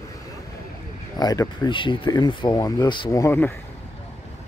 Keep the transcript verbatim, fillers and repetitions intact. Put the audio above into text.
I'd appreciate the info on this one.